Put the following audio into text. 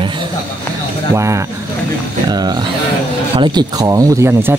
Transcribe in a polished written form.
ว่า ภารกิจของอุทยานแห่งชาติ